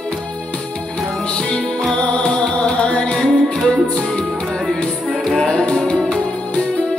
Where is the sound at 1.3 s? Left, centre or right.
Left.